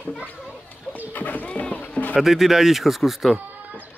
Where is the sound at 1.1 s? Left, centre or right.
Left.